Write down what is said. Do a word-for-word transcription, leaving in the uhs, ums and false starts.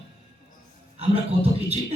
আমরা কত কিছুই।